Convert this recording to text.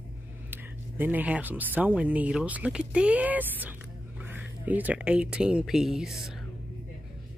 Then they have some sewing needles. Look at this. These are 18 piece.